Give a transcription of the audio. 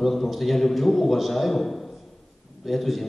Потому что я люблю, уважаю эту землю.